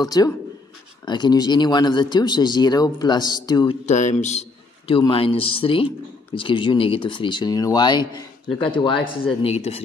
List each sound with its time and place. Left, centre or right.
0.0 s speech: centre
3.8 s a man's voice: left